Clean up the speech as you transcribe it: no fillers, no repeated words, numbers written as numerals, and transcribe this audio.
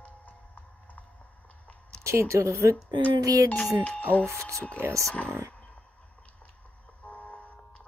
Okay, drücken wir diesen Aufzug erstmal.